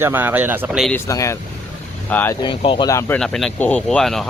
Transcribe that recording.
Mga kaya nasa playlist lang yan. Ito yung Coco Lumber na pinagkukuha, no?